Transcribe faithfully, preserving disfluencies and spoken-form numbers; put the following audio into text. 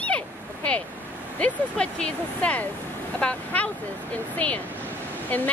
Okay, this is what Jesus says about houses in sand. In